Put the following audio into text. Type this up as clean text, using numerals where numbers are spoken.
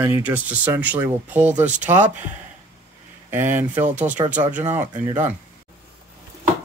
And you just essentially will pull this top and fill it until it starts edging out, and you're done.